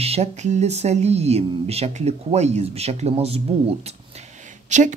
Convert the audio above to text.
بشكل سليم، بشكل كويس، بشكل مظبوط. Check.